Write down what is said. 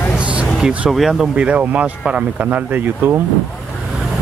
Aquí subiendo un video más para mi canal de YouTube.